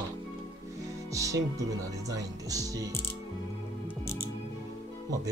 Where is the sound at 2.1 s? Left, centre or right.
Centre.